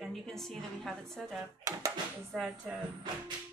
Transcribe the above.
And you can see that we have it set up is that.